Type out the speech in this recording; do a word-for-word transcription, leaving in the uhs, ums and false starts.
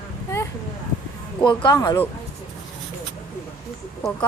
เอ๊ะ กลัวกล้องเหรอลูก กลัวกล้อง